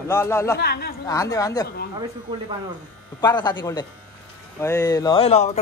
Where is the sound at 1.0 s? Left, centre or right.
Centre.